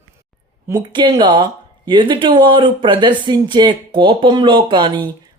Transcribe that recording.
ముఖ్యంగా ఎదుటివారు ప్రదర్శించే కోపంలో కానీ,